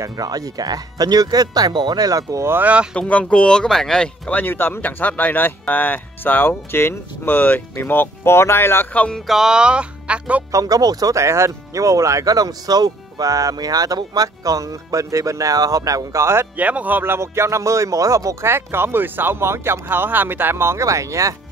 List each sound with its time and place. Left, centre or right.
0.0 s speech: right
2.6 s speech: right
2.9 s speech: left
4.3 s speech: left
9.3 s speech: centre
10.5 s speech: right
11.2 s speech: right
16.5 s speech: right
17.0 s speech: right